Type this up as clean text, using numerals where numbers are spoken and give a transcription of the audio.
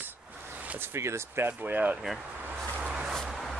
Let's figure this bad boy out here.